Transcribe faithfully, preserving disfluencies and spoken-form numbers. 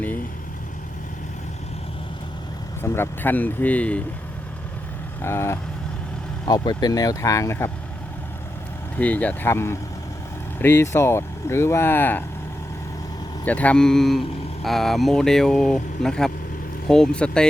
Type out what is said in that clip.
นี้ สำหรับท่านที่ อ่า เอาไปเป็นแนวทางนะครับ ที่จะทำ รีสอร์ทหรือว่า จะทำอ่าโมเดลนะครับ โฮมสเต